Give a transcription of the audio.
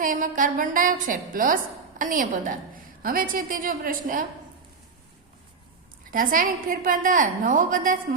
એમાં carbon dioxide plus અન્ય પદાર્થ. હવે છે ત્રીજો પ્રશ્ન, રાસાયણિક ફેરફાર દ્વારા નવો પદાર્થ.